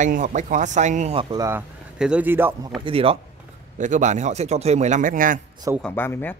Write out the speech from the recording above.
Hoặc Bách Hóa Xanh hoặc là Thế Giới Di Động hoặc là cái gì đó. Về cơ bản thì họ sẽ cho thuê 15 m ngang, sâu khoảng 30 m.